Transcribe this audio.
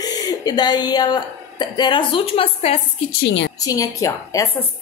E daí ela... Eram as últimas peças que tinha. Tinha aqui, ó, essas.